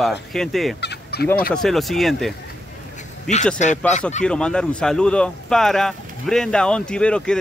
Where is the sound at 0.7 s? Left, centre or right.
Left.